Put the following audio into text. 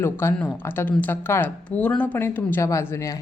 लोकांनो, आता तुमचा काळ पूर्णपणे तुमच्या बाजूने आहे.